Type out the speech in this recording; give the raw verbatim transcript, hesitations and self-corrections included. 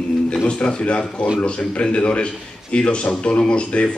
De nuestra ciudad con los emprendedores y los autónomos de.